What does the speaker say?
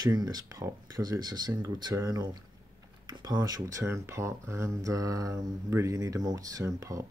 Tune this pot because it's a single turn or partial turn pot, and really you need a multi-turn pot.